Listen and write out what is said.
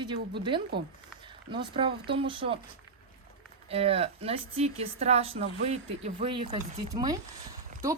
У будинку. Ну, справа в тому, що настільки страшно вийти і виїхати з дітьми, то.